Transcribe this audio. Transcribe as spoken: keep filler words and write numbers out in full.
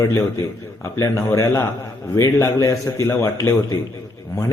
ओरडले होते. आपल्या नवऱ्याला वेड लागले असं तिला वाटले होते. म्हणे.